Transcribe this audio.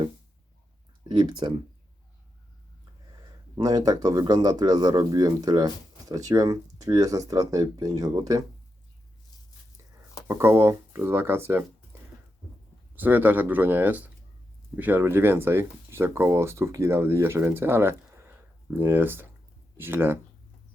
lipcem. No i tak to wygląda, tyle zarobiłem, tyle straciłem, czyli jestem stratny 50 zł. Około przez wakacje. W sumie też tak dużo nie jest. Myślałem, że będzie więcej, gdzieś około stówki, nawet jeszcze więcej, ale nie jest źle.